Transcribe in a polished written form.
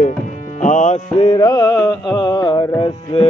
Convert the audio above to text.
आसरा आरस।